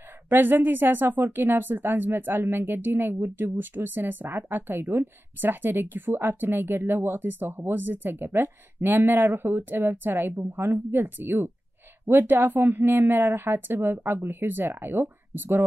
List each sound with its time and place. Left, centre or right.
0.3 s speech: right